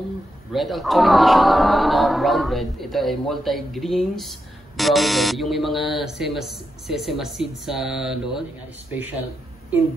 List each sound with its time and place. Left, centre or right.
0.5 s speech: centre